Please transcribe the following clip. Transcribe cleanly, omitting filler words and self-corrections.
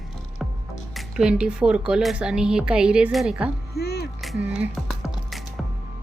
24 colours. आणि हे काय इरेझर आहे का? हम्म.